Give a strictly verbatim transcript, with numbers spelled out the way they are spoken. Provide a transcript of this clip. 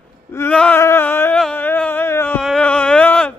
La, la, la, la, la, la.